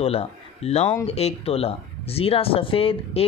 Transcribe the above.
तोला, लौंग 1 तोला, ज़ीरा सफ़ेद।